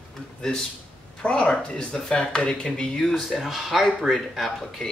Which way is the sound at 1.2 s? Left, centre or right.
Left.